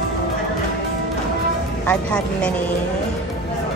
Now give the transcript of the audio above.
iPad mini.